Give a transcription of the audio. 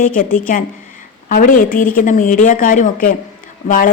എത്തിക്കാൻ അവിടെ എത്തിയിരിക്കുന്ന മീഡിയക്കാരുമൊക്കെ വളരെ.